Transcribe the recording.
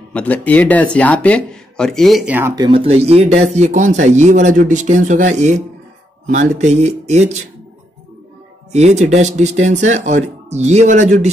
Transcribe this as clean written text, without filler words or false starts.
मतलब ए डैश यहाँ पे और ए यहाँ पे, मतलब ए डैश ये कौन सा है, ये वाला जो डिस्टेंस होगा ए मान लेते हैं ये H dash distance है, और ये वाला जो।